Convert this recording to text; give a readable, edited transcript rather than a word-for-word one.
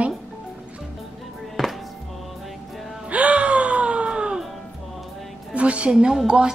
Você não gosta?